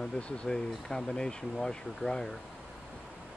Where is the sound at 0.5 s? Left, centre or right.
Centre.